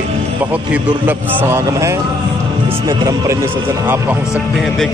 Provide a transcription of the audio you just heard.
बहुत ही दुर्लभ समागम है, इसमें धर्म प्रेमी सज्जन आप पहुंच सकते हैं। देख।